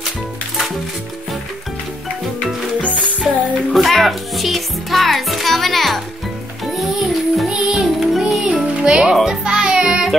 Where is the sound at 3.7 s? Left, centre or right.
Centre.